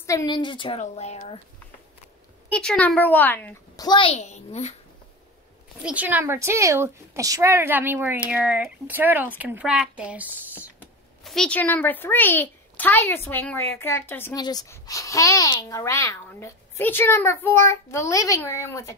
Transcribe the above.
Ninja Turtle Lair. Feature number 1, playing. Feature number 2, the Shredder dummy where your turtles can practice. Feature number 3, Tiger Swing, where your characters can just hang around. Feature number 4, the living room with a